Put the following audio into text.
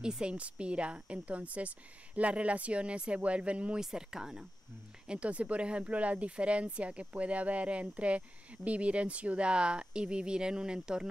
Y se inspira. Entonces las relaciones se vuelven muy cercanas. Entonces, por ejemplo, la diferencia que puede haber entre vivir en ciudad y vivir en un entorno